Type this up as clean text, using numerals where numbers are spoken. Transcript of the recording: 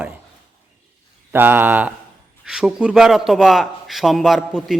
তা শুক্রবার অথবা সোমবার প্রতি।